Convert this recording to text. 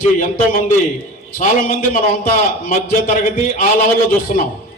ఎంతో మంది, చాలా మంది మనం అంతా మధ్య తరగతి ఆ లెవెల్లో చూస్తున్నాం.